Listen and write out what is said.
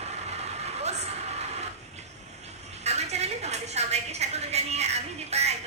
আমার চ্যানেলে তোমাদের সবাইকে স্বাগত জানিয়ে আমি দীপা।